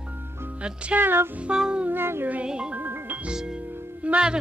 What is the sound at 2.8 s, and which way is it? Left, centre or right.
Music, right.